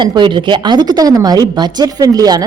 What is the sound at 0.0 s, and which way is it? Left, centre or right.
A woman's voice, right.